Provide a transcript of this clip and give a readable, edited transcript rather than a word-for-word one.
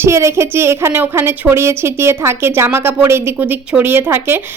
রেখেছি, এখানে ওখানে ছড়িয়ে ছিটিয়ে থাকে, জামা কাপড় এদিক ওদিক ছড়িয়ে থাকে।